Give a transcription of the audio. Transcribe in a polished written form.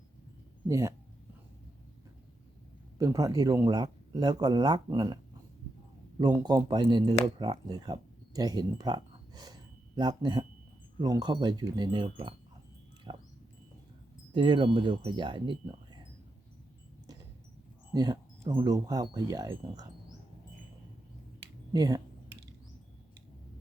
เนี่ย เป็นพระที่ลงรักแล้วก็ลักนั่น ลงกองไปในเนื้อพระเลยครับ จะเห็นพระ ลักเนี่ยฮะ ลงเข้าไปอยู่ในเนื้อพระ ครับ ทีนี้เรามาดูขยายนิดหน่อย นี่ฮะลองดูภาพขยายกันครับ นี่ฮะ